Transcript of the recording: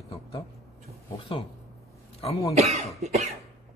없다? 없어. 아무 관계 없어.